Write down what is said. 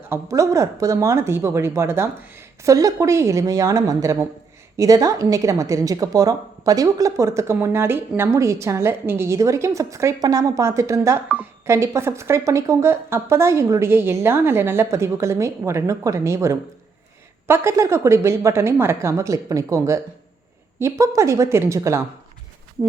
அவ்வளோ ஒரு அற்புதமான தீப வழிபாடு தான் சொல்லக்கூடிய எளிமையான மந்திரமும். இதை தான் இன்றைக்கி நம்ம தெரிஞ்சுக்க போகிறோம். பதிவுக்குள்ளே போகிறதுக்கு முன்னாடி நம்முடைய சேனலை நீங்கள் இது வரைக்கும் சப்ஸ்கிரைப் பண்ணாமல் பார்த்துட்டு இருந்தால் கண்டிப்பாக சப்ஸ்கிரைப் பண்ணிக்கோங்க. அப்போ தான் எங்களுடைய எல்லா நல்ல நல்ல பதிவுகளுமே உடனுக்குடனே வரும். பக்கத்தில் இருக்கக்கூடிய பெல் பட்டனை மறக்காமல் கிளிக் பண்ணிக்கோங்க. இப்போ பதிவை தெரிஞ்சுக்கலாம்.